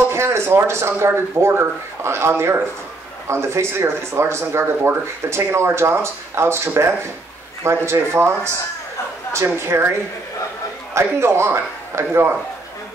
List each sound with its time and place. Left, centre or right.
0.1 s speech: right
11.0 s speech: right